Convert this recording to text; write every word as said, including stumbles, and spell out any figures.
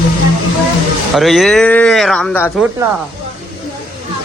अरे ये रामदास, उठ ना.